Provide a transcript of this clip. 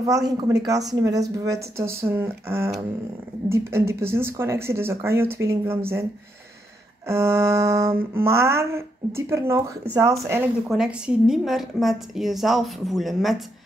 Ofwel geen communicatie meer is bijvoorbeeld tussen een diepe zielsconnectie, dus dat kan jouw tweelingvlam zijn. Maar dieper nog, zelfs eigenlijk de connectie niet meer met jezelf voelen, met